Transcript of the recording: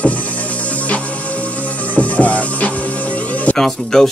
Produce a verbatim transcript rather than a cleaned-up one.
Alright. On some dope.